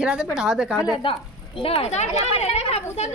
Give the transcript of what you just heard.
खिला दे बेटा, हाँ, देख, हाँ, देख।